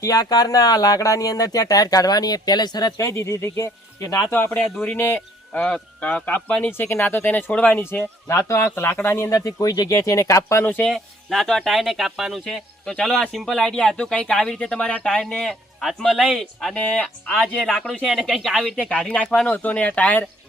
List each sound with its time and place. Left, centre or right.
0.0 s speech: left
3.0 s speech: left
4.3 s speech: left
5.6 s speech: centre
6.7 s speech: left
8.6 s speech: left
9.3 s speech: left
10.0 s speech: left
10.8 s speech: centre
17.7 s speech: centre
19.0 s speech: centre